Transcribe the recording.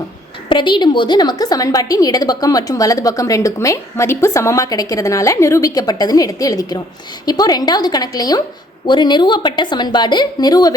பிரதியிடும்போது நமக்கு சமன்பாட்டின் இடது பக்கம் மற்றும் வலது பக்கம் ரெண்டுக்குமே மதிப்பு சமமாக கிடைக்கிறதுனால நிரூபிக்கப்பட்டதுன்னு எடுத்து எழுதிக்கிறோம். இப்போ ரெண்டாவது கணக்குலையும் ஒரு நிறுவப்பட்ட சமன்பாடு நிறுவ.